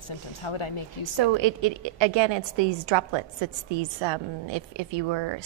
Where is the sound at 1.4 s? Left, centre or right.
Right.